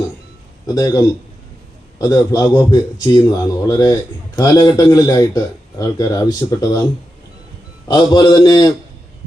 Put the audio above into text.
അദ്ദേഹം അത് flag off ചെയ്യുന്നതാണ്. വളരെ കാലഘട്ടങ്ങളിലായിട്ട് ആൾക്കാർ ആവശ്യപ്പെട്ടതാണ്. അതുപോലെ തന്നെ.